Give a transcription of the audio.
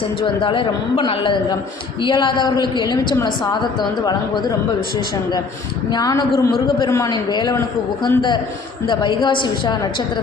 செஞ்சு வந்தாலே ரொம்ப நல்லதுங்க. இயலாதவர்களுக்கு எலுமிச்சம்பழ சாதத்தை வந்து வழங்குவது ரொம்ப விசேஷங்க. ஞானகுரு முருகப்பெருமானின் வேலவனுக்கு உகந்த இந்த வைகாசி விசா நட்சத்திர.